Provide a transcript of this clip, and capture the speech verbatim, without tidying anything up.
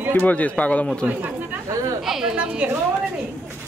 কি বলছিস পাগলের মতন?